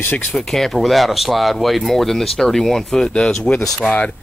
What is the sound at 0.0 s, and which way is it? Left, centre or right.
Speech, left.